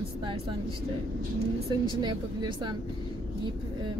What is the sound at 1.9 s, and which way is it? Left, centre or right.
Speech, centre.